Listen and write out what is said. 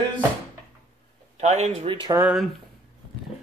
Titans return.